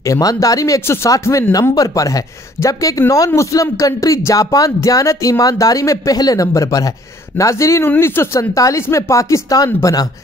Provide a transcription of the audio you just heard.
ईमानदारी में 160वें नंबर पर है, जबकि एक non Muslim country Japan दयानत ईमानदारी में पहले नंबर पर है। नाज़रीन, 1947 में पाकिस्तान बना।